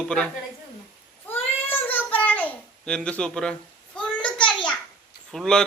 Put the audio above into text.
സൂപ്പറാ. ഫുള്ള് സൂപ്പറാണ്. എന്ത് സൂപ്പറാ? ഫുള്ള് കറിയാ. ഫുള്ള്.